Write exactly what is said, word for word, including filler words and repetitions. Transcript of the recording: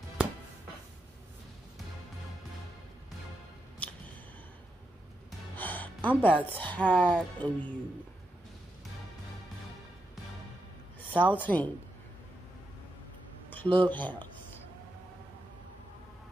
I'm about tired of you. Saltine, Clubhouse.